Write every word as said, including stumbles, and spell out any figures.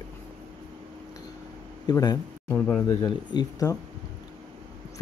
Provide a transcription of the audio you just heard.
ഇവിടെ നമ്മൾ പറയുന്നത് വെച്ചാൽ, if the